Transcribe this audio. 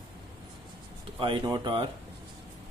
तो I naught R।